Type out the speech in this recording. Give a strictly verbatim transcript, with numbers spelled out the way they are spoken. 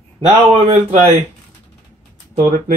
Now we will try to replace.